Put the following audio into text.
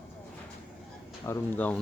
아름다운.